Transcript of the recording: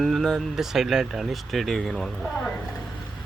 അതിന്റെ സൈഡിലായിട്ടാണ് ഈ സ്റ്റേഡിയം ഇങ്ങനെ ഉള്ളത്.